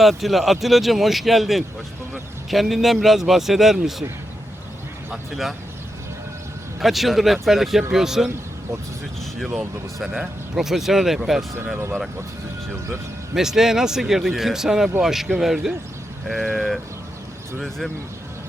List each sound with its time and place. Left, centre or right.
0.0 s speech: centre
5.1 s speech: centre
6.7 s speech: centre
9.2 s a sound: centre
9.6 s speech: centre
13.3 s speech: centre
16.2 s speech: centre